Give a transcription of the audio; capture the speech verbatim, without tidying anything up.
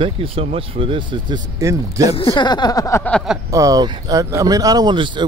Thank you so much for this. It's this in-depth. uh, I, I mean, I don't want to.